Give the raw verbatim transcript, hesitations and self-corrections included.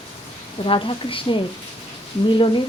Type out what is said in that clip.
রাধাকৃষ্ণের মিলনের।